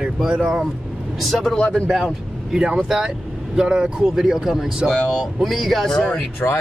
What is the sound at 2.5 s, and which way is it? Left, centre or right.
Speech, centre.